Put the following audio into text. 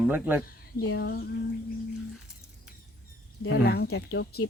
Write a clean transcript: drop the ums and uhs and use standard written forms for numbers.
ลึก เดี๋ยวหลังจากจบคลิป